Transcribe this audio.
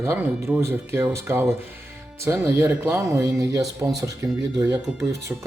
Гарних друзів, Кеос Кави. Це не є рекламою і не є спонсорським відео. Я купив цю